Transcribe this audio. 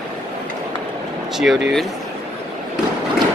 Geodude.